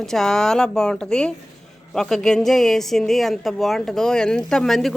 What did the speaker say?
చాలా బాగుంటుంది. ఒక గింజ వేసింది, ఎంత బాగుంటుందో, ఎంతమంది.